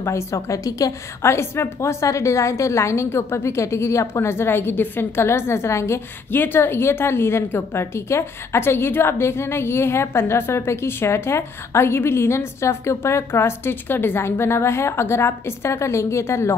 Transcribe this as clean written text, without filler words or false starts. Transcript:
2200 का है, ठीक है। और इसमें बहुत सारे डिज़ाइन थे, लाइनिंग के ऊपर भी कैटेगरी आपको नजर आएगी, डिफरेंट कलर्स नजर आएंगे। ये था लीनन के ऊपर, ठीक है। अच्छा, ये जो आप देख रहे हैं ना, ये है 1500 रुपये की शर्ट है और ये भी लीनन स्टफ के ऊपर क्रॉस स्टिच का डिज़ाइन बना हुआ है। अगर आप इस तरह का लेंगे, ये था।